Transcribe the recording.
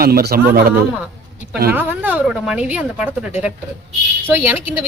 அந்த மாதிரி சம்பவம் நடந்தது. ஆமா, இப்ப நான் வந்து அவரோட மனைவி, அந்த படத்தோட டைரக்டர். சோ எனக்கு இந்த